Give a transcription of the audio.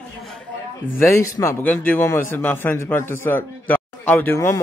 Very smart. We're going to do one more since my friend's about to start. I will do one more.